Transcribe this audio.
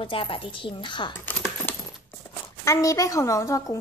กุญแจปฏิทินค่ะ อันนี้เป็นของน้องจากกรุง